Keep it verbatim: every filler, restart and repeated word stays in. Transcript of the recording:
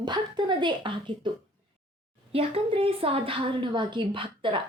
ಭಕ್ತನದೇ ಆಗಿತ್ತು. ಯಾಕಂದ್ರೆ ಸಾಧಾರಣವಾಗಿ ಭಕ್ತರ.